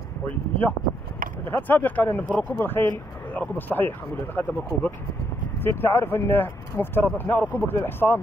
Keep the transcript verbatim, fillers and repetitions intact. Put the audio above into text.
وياه. ذكرت سابقا ان في ركوب الخيل، الركوب الصحيح خلينا نقول يتقدم ركوبك، تصير تعرف انه مفترض أثناء ركوبك للحصان.